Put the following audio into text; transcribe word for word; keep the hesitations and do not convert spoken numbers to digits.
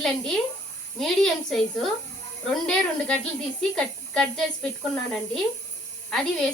అండి, medium size రెండే రెండు గడ్డలు తీసి కట్ కట్ చేసి పెట్టుకున్నానండి. అది.